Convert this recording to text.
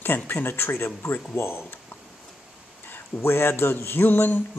can penetrate a brick wall. Where the human